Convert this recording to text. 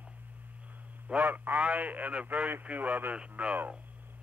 What I and a very few others know.